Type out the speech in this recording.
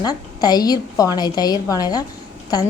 தயிர் பானை. தயிர் பானை தான்.